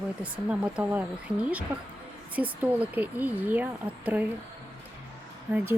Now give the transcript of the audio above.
На металевих ніжках ці столики і є три.